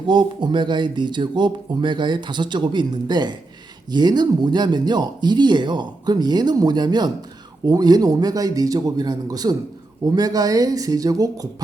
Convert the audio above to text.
오메가의 4제곱, 오메가의 5제곱이 있는데 얘는 뭐냐면요, 1이에요. 그럼 얘는 뭐냐면 얘는 오메가의 4제곱이라는 것은 오메가의 세제곱.